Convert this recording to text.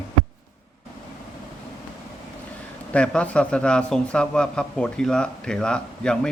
แต่พระศาสดาทรงทราบว่าพระโพธิละเถระยังไม่